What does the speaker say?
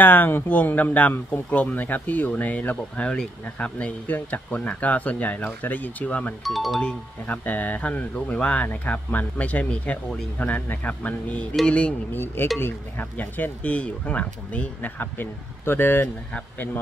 ยางวงดำๆกลมๆนะครับที่อยู่ในระบบไฮดรอลิกนะครับในเครื่องจักรกลหนักก็ส่วนใหญ่เราจะได้ยินชื่อว่ามันคือ O-ring นะครับแต่ท่านรู้ไหมว่านะครับมันไม่ใช่มีแค่ O-ring เท่านั้นนะครับมันมี D-ring มี X-ring นะครับอย่างเช่นที่อยู่ข้างหลังผมนี้นะครับเป็นตัวเดินนะครับเป็นม